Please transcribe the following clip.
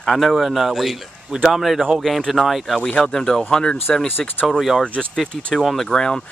I know, and we dominated the whole game tonight. We held them to 176 total yards, just 52 on the ground.